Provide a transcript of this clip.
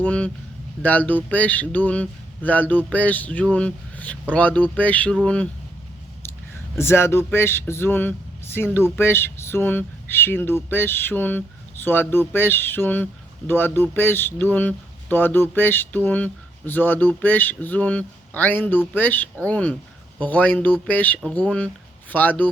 গুন, দাল দু পেশ দুন, জাল দু পেশ জুন, র দু পেশ রুন, জা দু পেশ জুন, সিন দু পেশ সুন, শিন দু পেশ শুন, সোয়াদ দু পেশ শুন, দোয়া দু পেশ দুন, ত দু পেশ তুন, জ দু পেশ জুন, আইন দু পেশ উন, গইন দু পেশ গুন, ফা দু।